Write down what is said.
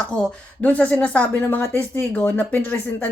Ako dun sa sinasabi ng mga testigo na pinresenta.